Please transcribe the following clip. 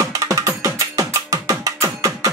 (no speech)